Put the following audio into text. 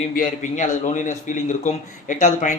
விரும்பியாக இருப்பீங்க அல்லது loneliness feeling இருக்கும். எட்டாவது பாயிண்ட்.